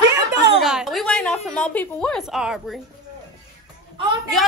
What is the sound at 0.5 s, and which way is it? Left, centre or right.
A woman's voice, centre.